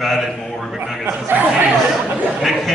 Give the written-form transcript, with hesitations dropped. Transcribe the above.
Added more McNuggets and some cheese. Nick.